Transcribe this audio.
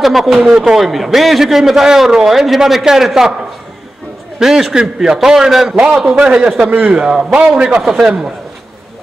Tämä kuuluu toimia. 50 euroa ensimmäinen kerta. 50 toinen. Laatuvehjestä myyään. Vauhdikasta semmoista.